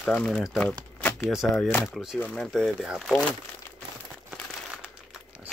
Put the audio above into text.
También esta pieza viene exclusivamente desde Japón.